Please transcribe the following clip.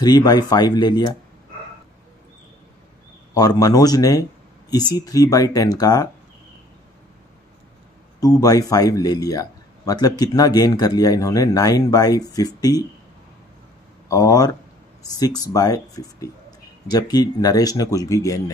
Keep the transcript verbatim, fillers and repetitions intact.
Three by five ले लिया और मनोज ने इसी three by ten का two by five ले लिया। मतलब कितना गेन कर लिया इन्होंने, nine by fifty और six by fifty, जबकि नरेश ने कुछ भी गेन नहीं।